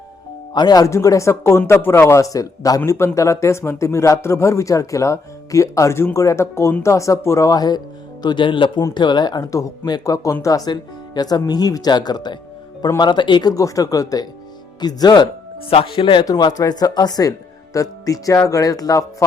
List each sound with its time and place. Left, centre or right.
0.5 s speech: left
0.9 s speech: left
8.2 s speech: left
8.9 s speech: left
9.4 s speech: left
10.7 s speech: left
13.5 s speech: left
16.0 s speech: left
16.2 s speech: left